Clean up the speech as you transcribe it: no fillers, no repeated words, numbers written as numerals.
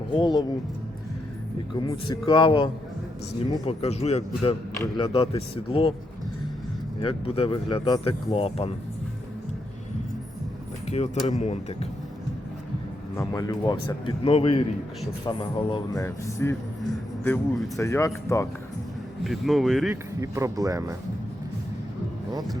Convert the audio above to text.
Голову. І кому цікаво, зніму, покажу, як буде виглядати сідло, як буде виглядати клапан. Такий от ремонтик намалювався під Новий рік, що саме головне. Всі дивуються, як так, під Новий рік і проблеми. От.